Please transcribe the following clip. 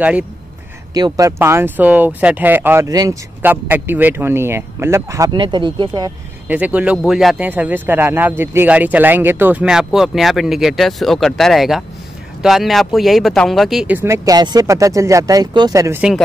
गाड़ी के ऊपर 500 सेट है और रिंच कब एक्टिवेट होनी है। मतलब अपने तरीके से, जैसे कुछ लोग भूल जाते हैं सर्विस कराना, आप जितनी गाड़ी चलाएंगे तो उसमें आपको अपने आप इंडिकेटर शो करता रहेगा। तो आज मैं आपको यही बताऊंगा कि इसमें कैसे पता चल जाता है इसको सर्विसिंग।